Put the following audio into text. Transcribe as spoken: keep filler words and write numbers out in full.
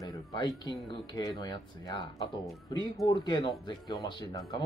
れるバイキング系のやつや、あとフリーフォール系の絶叫マシンなんかも。